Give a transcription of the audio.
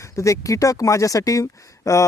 तर ते कीटक माझ्यासाठी.